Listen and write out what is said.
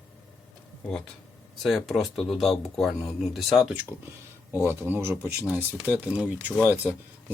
От. Це я просто додав буквально одну десяточку. От, воно вже починає світити. Ну, відчувається.